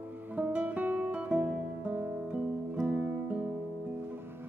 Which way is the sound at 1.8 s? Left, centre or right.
Right.